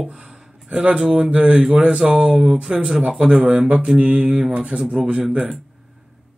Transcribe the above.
해가지고 근데 이걸 해서 프레임 수를 바꿨는데 왜 안 바뀌니 막 계속 물어보시는데.